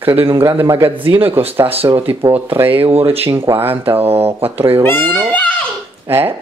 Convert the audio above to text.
Credo in un grande magazzino e costassero tipo 3,50 euro o 4 euro l'uno. Eh?